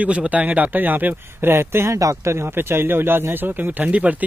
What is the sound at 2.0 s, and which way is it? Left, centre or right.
Speech, right.